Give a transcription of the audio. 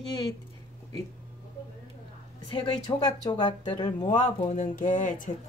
이 색의 조각조각들을 모아보는 게 제